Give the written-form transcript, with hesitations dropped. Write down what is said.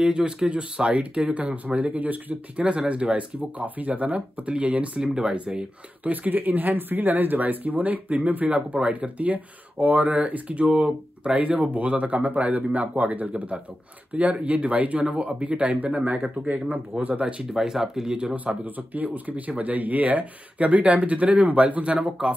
ये जो इसके जो साइड के जो समझ लें कि जो इसकी जो थिकनेस है ना इस डिवाइस की, वो काफ़ी ज़्यादा ना पतली है, यानी स्लिम डिवाइस है ये। तो इसकी जो in hand feel है ना इस डिवाइस की, वो ना एक प्रीमियम फील आपको प्रोवाइड करती है और इसकी जो प्राइस है वो बहुत ज़्यादा कम है। प्राइस अभी मैं आपको आगे चल के बताता हूँ। तो यार ये डिवाइस जो है ना वो अभी के टाइम पे ना मैं कहता हूँ कि एक ना बहुत ज़्यादा अच्छी डिवाइस आपके लिए जो है ना साबित हो सकती है। उसके पीछे वजह ये है कि अभी के टाइम पे जितने भी मोबाइल फोन है ना वो काफ़ी